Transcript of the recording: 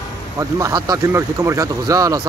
هاد المحطة كما قلت لكم رجعت غزاله.